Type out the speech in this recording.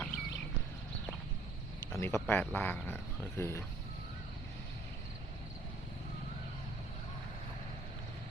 อันนี้ก็8รากฮะก็คือ